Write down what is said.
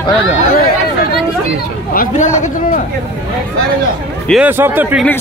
ये सब तो पिकनिक।